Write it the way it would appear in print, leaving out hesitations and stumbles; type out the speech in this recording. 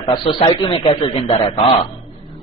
Society में कैसे जिंदा रहता?